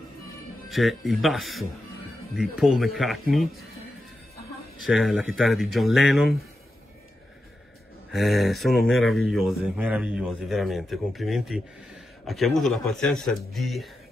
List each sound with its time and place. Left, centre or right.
0.7 s speech: centre
4.8 s speech: centre
8.1 s speech: centre